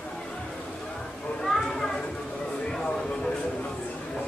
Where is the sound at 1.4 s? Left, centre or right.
Centre.